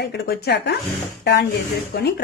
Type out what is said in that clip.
ఇక్కడికి వచ్చాక టర్న్ చేసేసుకొని.